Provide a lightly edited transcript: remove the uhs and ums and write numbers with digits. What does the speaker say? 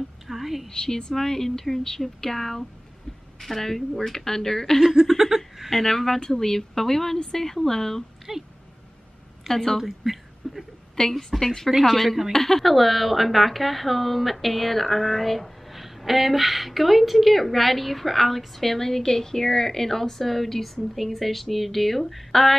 Hi. She's my internship gal that I work under. And I'm about to leave, but we wanted to say hello. Hi. That's all. Thanks for coming. Hello, I'm back at home and I am going to get ready for Alex's family to get here and also do some things I just need to do. I